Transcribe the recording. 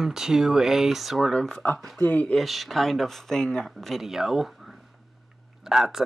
To a sort of update-ish kind of thing video. That's